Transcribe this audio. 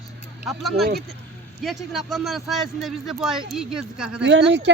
Ablamlar gitti. Gerçekten ablamların sayesinde biz de bu ay iyi gezdik arkadaşlar. Güven.